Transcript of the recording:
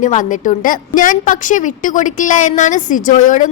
വന്നിട്ടുണ്ട്. ഞാൻ പക്ഷെ വിട്ടുകൊടുക്കില്ല എന്നാണ് സിജോയോട്.